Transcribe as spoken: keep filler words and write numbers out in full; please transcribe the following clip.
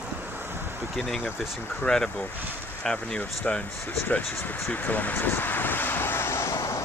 Beginning of this incredible avenue of stones that stretches for two kilometers.